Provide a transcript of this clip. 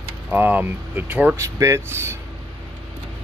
The Torx bits.